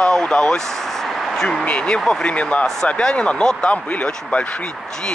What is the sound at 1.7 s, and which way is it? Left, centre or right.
Speech, left.